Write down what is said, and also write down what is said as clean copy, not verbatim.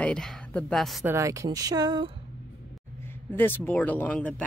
The best that I can show. This board along the back.